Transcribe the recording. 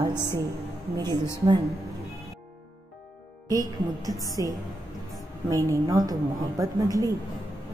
आज से मेरे दुश्मन। एक मुद्दत से मैंने न तो मोहब्बत बदली।